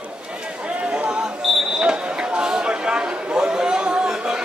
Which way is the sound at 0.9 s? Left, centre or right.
Right.